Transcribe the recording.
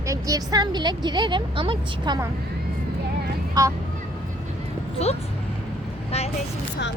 Ya girsem bile girerim ama çıkamam. Al. Tut. Ben şimdi.